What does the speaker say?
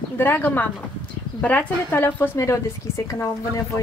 Dragă mamă, brațele tale au fost mereu deschise când am avut nevoie.